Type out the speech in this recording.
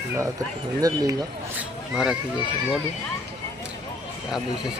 ના, અગરબત્તી અંદર લઈ જાઓ, મારા થઈ જાય છે મોડું. આ બધું છે.